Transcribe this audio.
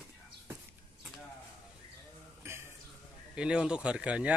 Ini untuk harganya.